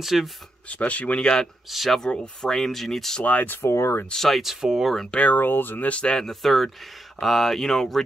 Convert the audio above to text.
Especially when you got several frames you need slides for and sights for and barrels and this, that, and the third. You know,